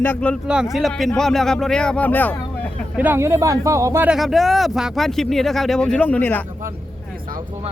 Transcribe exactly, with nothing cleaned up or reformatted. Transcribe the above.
นักร้องศิลปินพร้อมแล้วครับรถแห่ก็พร้อมแล้ว พี่น้องอยู่ในบ้านเฝ้าออกมาเด้อครับเด้อฝากผ่านคลิปนี้นะครับเดี๋ยวผมจะลงอยู่นี่ล่ะ พี่สาวโทรมา